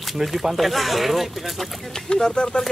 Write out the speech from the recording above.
Menuju pantai Sendoro. Tar.